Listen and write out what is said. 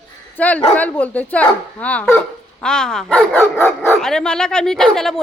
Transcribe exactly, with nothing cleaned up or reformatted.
चल चल बोलतोय, चल. हा हा हा हा हा. अरे मला काय, मी काय त्याला बोल.